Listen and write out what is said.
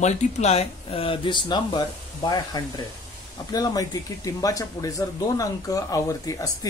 Multiply this number by 100. आपल्याला माहिती की टिंबाच्या पुढे जर दोन अंक आवर्ती असतील.